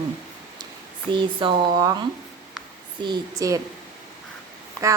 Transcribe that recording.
42 47 9